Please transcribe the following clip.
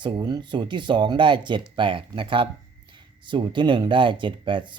0 สูตรที่ 2 ได้ 78 นะครับ สูตรที่ 1 ได้ 7 8